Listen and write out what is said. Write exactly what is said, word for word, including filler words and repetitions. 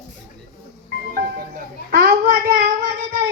આવવા દે, આવવા દે. તારે.